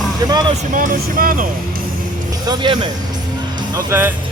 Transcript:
Siemano, siemano, siemano! I co wiemy? No, że